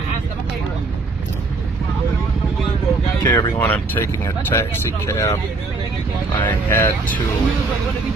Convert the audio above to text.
Okay, everyone, I'm taking a taxi cab. I had to